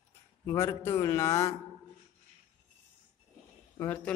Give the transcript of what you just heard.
વર્તુળના.